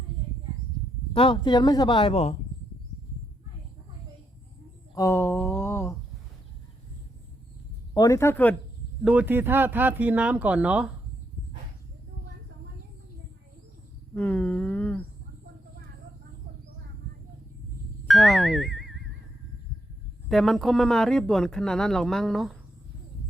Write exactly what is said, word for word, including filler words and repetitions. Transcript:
เอ้าเจะยังไม่สบายบ่ อ๋อ อ๋อนี่ถ้าเกิดดูทีท่าท่าทีน้ำก่อนเนาะ อืม ใช่ แต่มันคงไม่มารีบด่วนขนาดนั้นหรอกมั้งเนาะ